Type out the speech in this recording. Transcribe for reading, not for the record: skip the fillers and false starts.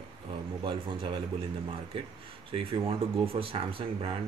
mobile phones available in the market. So if you want to go for Samsung brand,